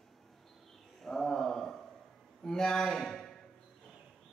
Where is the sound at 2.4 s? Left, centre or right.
Centre.